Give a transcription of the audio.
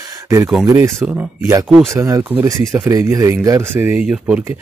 del Congreso, ¿no? Y acusan al congresista Freddy Díaz de vengarse de ellos porque